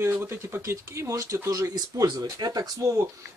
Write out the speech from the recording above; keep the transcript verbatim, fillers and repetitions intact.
Вот эти пакетики и можете тоже использовать. Это, к слову,